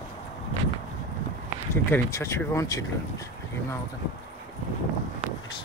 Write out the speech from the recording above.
Did get in touch with Haunted Rooms, email them.